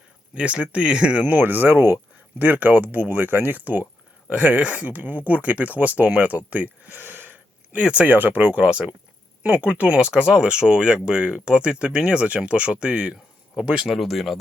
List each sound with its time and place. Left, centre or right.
0.3 s speech: right
1.3 s speech: right
2.4 s speech: right
7.8 s speech: right
8.1 s speech: right
8.6 s speech: right
10.1 s speech: centre
13.7 s speech: centre